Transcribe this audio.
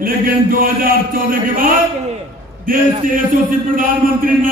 लेकिन 2014 के बाद देश के यशस्वी प्रधानमंत्री।